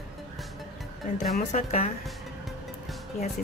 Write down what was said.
Entramos acá y así.